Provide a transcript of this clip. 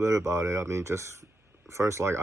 Bit about it. I mean, just first, like,